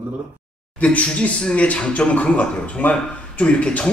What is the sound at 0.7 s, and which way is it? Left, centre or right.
Speech, left.